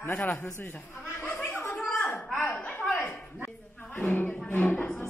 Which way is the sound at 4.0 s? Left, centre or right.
Left.